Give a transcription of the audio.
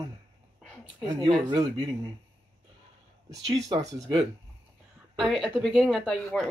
And you were really beating me. This cheese sauce is good. At the beginning, I thought you weren't.